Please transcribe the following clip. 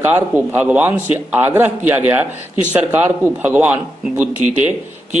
सरकार को भगवान से आग्रह किया गया कि सरकार को भगवान बुद्धि दे कि।